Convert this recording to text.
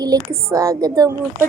ലേക്ക് സ്വാഗതം. അപ്പം.